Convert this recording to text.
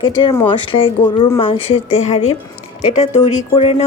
প্যাকেটের মশলায় গরুর মাংসের তেহারি এটা তৈরি করে নেওয়া।